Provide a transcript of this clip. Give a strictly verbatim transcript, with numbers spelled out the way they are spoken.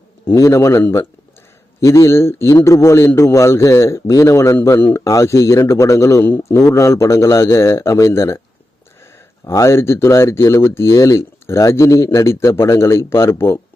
மீனவ நண்பன். இதில் இன்று போல் என்றும் வாழ்க, மீனவ நண்பன் ஆகிய இரண்டு படங்களும் நூறு நாள் படங்களாக அமைந்தன. ஆயிரத்தி தொள்ளாயிரத்தி எழுபத்தி ஏழில் ரஜினி நடித்த படங்களை பார்ப்போம்.